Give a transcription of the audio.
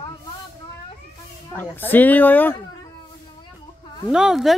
Sí, digo yo. No,